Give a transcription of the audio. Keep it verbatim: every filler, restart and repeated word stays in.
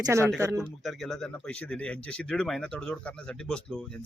त्याच्यानंतर कुलमुखत्यार केलं, त्यांना पैसे दिले. यांच्याशी दीड महिना तडजोड करण्यासाठी बसलो. यांचं.